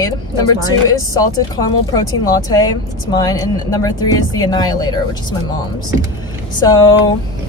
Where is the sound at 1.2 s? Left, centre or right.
Centre.